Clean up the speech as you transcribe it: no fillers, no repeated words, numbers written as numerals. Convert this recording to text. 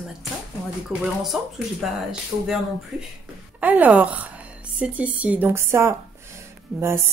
Matin, on va découvrir ensemble parce que j'ai pas ouvert non plus. Alors, c'est ici. Donc ça, bah,